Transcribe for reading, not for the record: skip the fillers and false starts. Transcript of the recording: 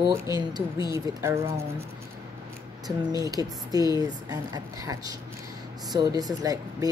Go in to weave it around to make it stays and attach. So this is like